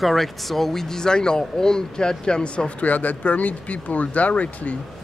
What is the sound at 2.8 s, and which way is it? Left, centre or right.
Speech, left.